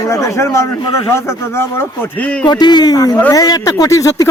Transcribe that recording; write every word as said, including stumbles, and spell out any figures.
বাংলাদেশের মানুষ মতো সচেতন হওয়া বড় কঠিন। কঠিন, এই একটা কঠিন সত্যি।